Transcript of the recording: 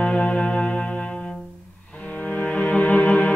(no speech)